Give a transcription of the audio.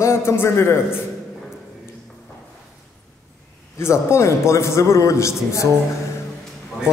Estamos em direto. Exato, podem fazer barulho, isto só.